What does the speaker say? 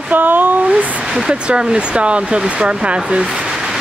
Phones. We put Storm in the stall until the storm passes.